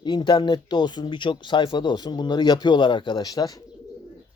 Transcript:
İnternette olsun, birçok sayfada olsun bunları yapıyorlar arkadaşlar.